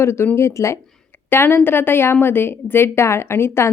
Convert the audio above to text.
परतून घेतलाय. त्यानंतर आता यामध्ये जे डाळ आणि तांदूळ.